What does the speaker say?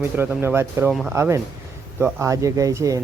મિત્રો, તમને વાત કરવામાં આવે ને તો આ જે ગાય છે.